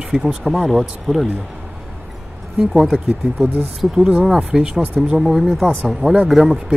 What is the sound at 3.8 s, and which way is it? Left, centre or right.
Speech, centre.